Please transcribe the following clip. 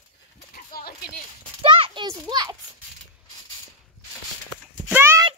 That's all I can eat. That is wet. Bad.